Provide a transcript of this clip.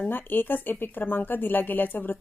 एकच एपिक क्रमांक दिला गेल्याचं वृत्त.